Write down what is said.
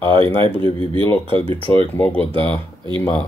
A i najbolje bi bilo kad bi čovjek mogao da ima.